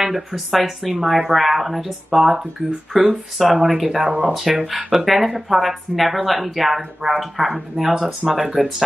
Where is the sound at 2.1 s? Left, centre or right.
Centre.